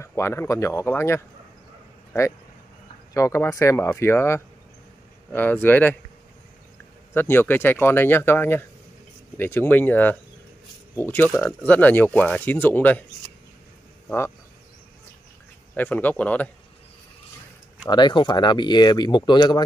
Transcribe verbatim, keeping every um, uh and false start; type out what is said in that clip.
Quả nó còn nhỏ các bác nhé. Đấy, cho các bác xem ở phía uh, dưới đây. Rất nhiều cây chay con đây nhá các bác nhé. Để chứng minh uh, vụ trước rất là nhiều quả chín rụng đây. Đó. Đây phần gốc của nó đây. Ở đây không phải là bị bị mục đâu nha các bác.